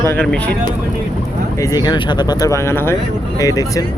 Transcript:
ভাঙার মেশিন, এই যে এখানে সাদা পাথর ভাঙানো হয়, এই দেখছেন।